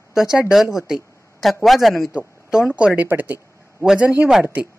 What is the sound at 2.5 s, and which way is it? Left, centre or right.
A woman's voice, centre.